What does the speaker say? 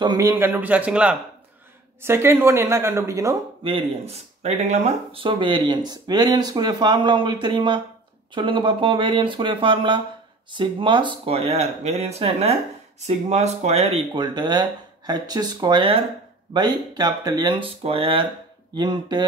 So மீன் கண்டுபிடிச்சாச்சுங்களா? Second one என்ன கண்டுபிடிக்கணும்? Variance, ரைட்டுங்களாம்மா? So வேரியன்ஸ்க்குரிய formula உங்களுக்கு தெரியுமா? சொல்லுங்க பார்ப்போம். வேரியன்ஸ்க்குரிய formula sigma square. வேரியன்ஸ்னா என்ன? Sigma square equal to H square by capital N square into.